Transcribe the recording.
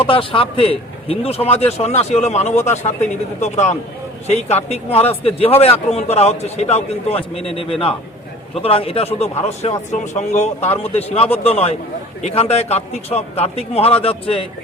মানবতার স্বার্থে হিন্দু সমাজের সন্ন্যাসী হলো মানবতার স্বার্থে নিবেদিত প্রাণ। সেই কার্তিক মহারাজকে যেভাবে আক্রমণ করা হচ্ছে সেটাও কিন্তু মেনে নেবে না। সুতরাং এটা শুধু ভারত সেবাশ্রম সংঘ তার মধ্যে সীমাবদ্ধ নয়, এখানটায় কার্তিক মহারাজ হচ্ছে।